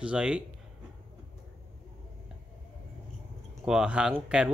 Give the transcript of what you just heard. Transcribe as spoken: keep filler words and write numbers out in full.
Giấy của hãng Kenwood.